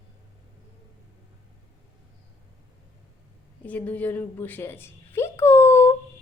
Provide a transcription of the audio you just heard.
এই যে দুজন বসে আছে। পিকু।